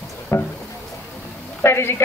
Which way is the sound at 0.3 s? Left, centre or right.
Left.